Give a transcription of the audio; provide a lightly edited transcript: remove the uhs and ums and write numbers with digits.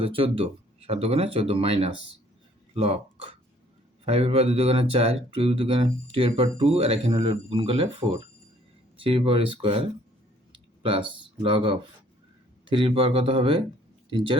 14, 7 দোকানে 14, minus log ফাইভের পর দুই দোকানে চার, টু দোকানে টু এর পর টু, আর এখানে হলো গুণ করলে ফোর, থ্রির power square plus log of থ্রির পর কত হবে? তিন চার।